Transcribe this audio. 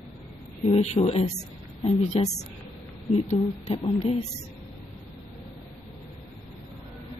It will show us, and we just need to tap on this.